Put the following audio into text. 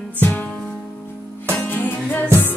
Came the